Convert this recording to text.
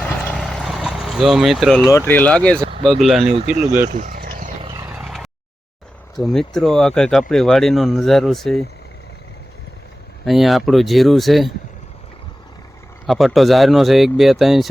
જો મિત્રો, લોટરી લાગે છે બગલાની, એવું કેટલું બેઠું. તો મિત્રો, આ કંઈક આપણી વાડીનો નજારો છે. અહીંયા આપણું જીરું છે. આ પટ્ટો ઝારનો છે. 1, 2, 3.